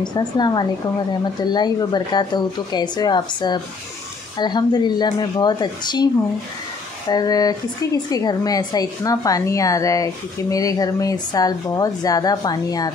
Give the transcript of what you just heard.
अस्सलाम वालेकुम वरहमतुल्लाहि वबरकातुहू। तो कैसे हो आप सब? अल्हम्दुलिल्लाह मैं बहुत अच्छी हूँ। पर किसके किसके घर में ऐसा इतना पानी आ रहा है, क्योंकि मेरे घर में इस साल बहुत ज़्यादा पानी आ रहा है।